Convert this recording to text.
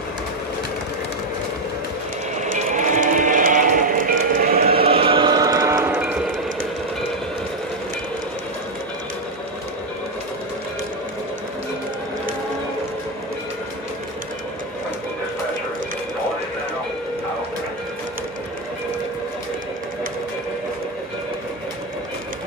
Dispatcher, pulling in now. Out.